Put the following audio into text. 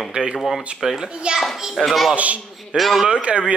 Om regenwormen te spelen. Ja, en dat was heel leuk. En wie